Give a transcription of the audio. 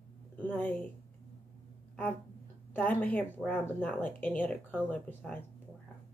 Like, I've dyed my hair brown, but not like any other color besides brown.